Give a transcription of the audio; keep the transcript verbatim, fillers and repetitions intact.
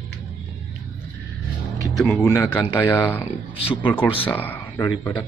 Kita menggunakan tayar Super Corsa daripada.